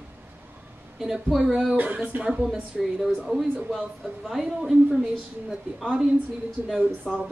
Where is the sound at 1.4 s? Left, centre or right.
Centre.